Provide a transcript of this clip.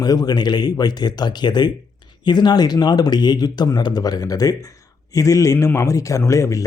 ஏவுகணைகளை வைத்து தாக்கியது. இதனால் இரு நாடுமிடையே யுத்தம் நடந்து வருகின்றது. இதில் இன்னும் அமெரிக்கா நுழையவில்லை.